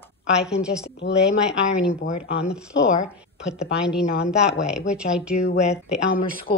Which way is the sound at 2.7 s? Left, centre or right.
Left.